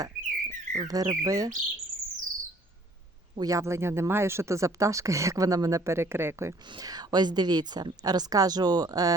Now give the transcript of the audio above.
Верби. Уявлення немає, що то за пташка, як вона мене перекрикує. Ось дивіться, розкажу.